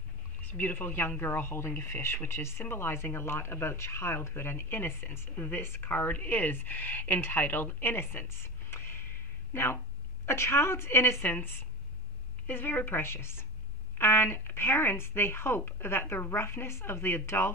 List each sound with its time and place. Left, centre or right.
0.5 s speech: left
11.2 s speech: left